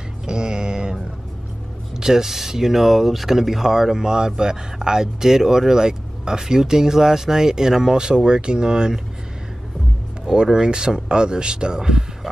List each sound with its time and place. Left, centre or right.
0.3 s a sound: right
2.0 s speech: centre
10.3 s speech: right